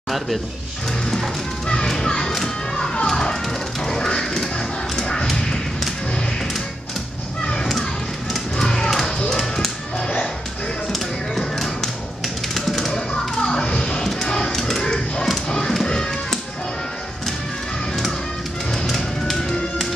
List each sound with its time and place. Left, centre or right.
1.7 s children playing: centre
3.1 s music: centre
3.8 s a sound: centre
8.5 s music: centre
10.9 s music: centre
12.5 s honk: centre
13.4 s music: centre
13.7 s music: left
14.0 s music: centre